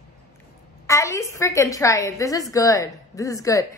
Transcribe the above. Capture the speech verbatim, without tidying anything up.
At least freaking try it. This is good. This is good.